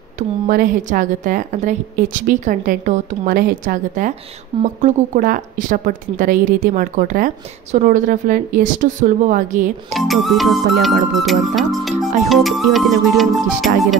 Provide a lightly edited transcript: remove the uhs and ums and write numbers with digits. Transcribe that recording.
ತುಂಬಾ ಹೆಚ್ಚಾಗುತ್ತೆ, ಅಂದರೆ HB content ತುಂಬಾ ಹೆಚ್ಚಾಗುತ್ತೆ. ಮಕ್ಳಿಗೂ ಕೂಡ ಇಷ್ಟಪಟ್ಟು ತಿಂತಾರೆ ಈ ರೀತಿ ಮಾಡಿಕೊಟ್ರೆ. ಸೊ ನೋಡಿದ್ರೆ ಫ್ರೆಂಡ್, ಎಷ್ಟು ಸುಲಭವಾಗಿ ನಾವು ಬೀಟ್ರೋಟ್ ಪಲ್ಯ ಮಾಡ್ಬೋದು ಅಂತ. I hope ಇವತ್ತಿನ ವಿಡಿಯೋ ನಿಮ್ಗೆ ಇಷ್ಟ ಆಗಿರುತ್ತೆ.